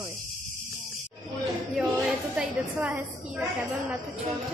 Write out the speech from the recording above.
Jo, je to tady docela hezký, tak já vám natočím.